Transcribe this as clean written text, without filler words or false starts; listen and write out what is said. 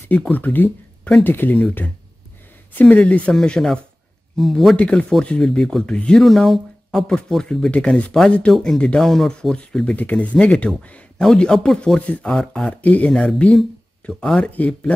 Equal to the 20 kilonewton. Similarly, summation of vertical forces will be equal to 0 now. Upward force will be taken as positive and the downward forces will be taken as negative. Now the upward forces are RA and RB. So RA plus